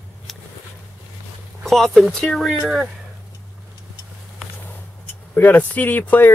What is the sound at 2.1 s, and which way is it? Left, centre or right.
Speech, centre.